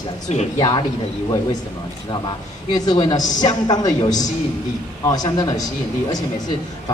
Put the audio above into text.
来最有压力的一位，为什么？你知道吗？因为这位呢，相当的有吸引力哦，相当的有吸引力，而且每次。